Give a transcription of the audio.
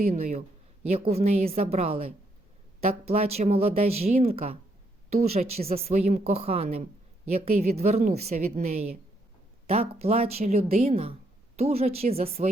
Дитиною, яку в неї забрали. Так плаче молода жінка, тужачи за своїм коханим, який відвернувся від неї. Так плаче людина, тужачи за своїм.